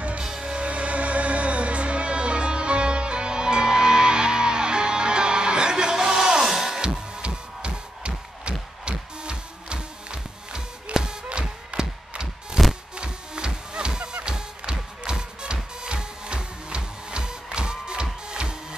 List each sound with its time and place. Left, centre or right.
0.2 s music: centre
0.7 s music: right; by 6.8 s centre
6.8 s music: right
11.2 s a sound: right
12.9 s music: right